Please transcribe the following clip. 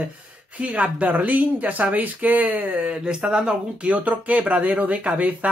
Giga Berlín, ya sabéis que le está dando algún que otro quebradero de cabeza.